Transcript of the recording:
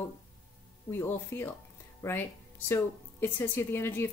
we all feel, right? So it says here the energy of